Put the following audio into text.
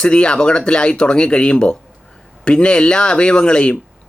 സ്ഥിതി അപകടത്തിലായി തുടങ്ങിക്കഴിയുമ്പോൾ പിന്നെ എല്ലാ അവയവങ്ങളെയും